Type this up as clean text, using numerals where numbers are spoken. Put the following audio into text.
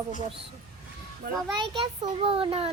নববর্ষ। সবাইকে শুভ।